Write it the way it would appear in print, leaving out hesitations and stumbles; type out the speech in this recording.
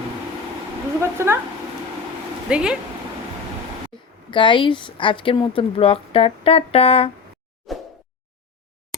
বুঝতে পারছো না? দেখি। গাইস, আজকের মতন ব্লগটা টাটা।